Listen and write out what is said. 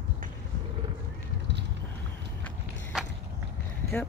Yep.